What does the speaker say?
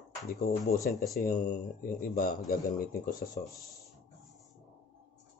Hindi ko ubusin kasi yung iba gagamitin ko sa sauce.